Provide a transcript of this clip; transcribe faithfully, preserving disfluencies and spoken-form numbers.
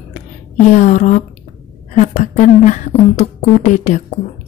Ya Rob, lapangkanlah untukku dadaku.